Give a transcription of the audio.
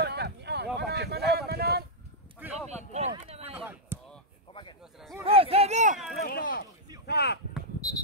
Go,